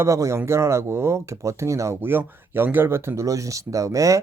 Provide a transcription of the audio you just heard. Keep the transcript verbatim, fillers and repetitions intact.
하고 연결하라고 이렇게 버튼이 나오고요. 연결 버튼 눌러주신 다음에.